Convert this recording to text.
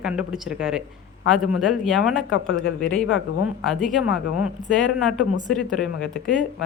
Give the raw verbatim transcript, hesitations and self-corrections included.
கண்டுபிடிச்சிருக்காரு. அது முதல் யவன கப்பல்கள் விரைவாகவும் அதிகமாகவும் சேரநாட்டு முசிறி துறைமுகத்துக்கு.